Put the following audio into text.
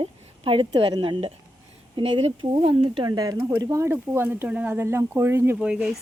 പഴുത്ത് വരുന്നുണ്ട്. പിന്നെ ഇതിൽ പൂ വന്നിട്ടുണ്ടായിരുന്നു, ഒരുപാട് പൂ വന്നിട്ടുണ്ടായിരുന്നു. അതെല്ലാം കൊഴിഞ്ഞു പോയി ഗൈസ്.